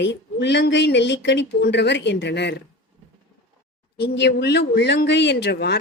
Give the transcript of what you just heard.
உள்ளங்கை நெல்லிக்கனி போன்றவர் என்றனர். இங்கே உள்ள உள்ளங்கை என்ற.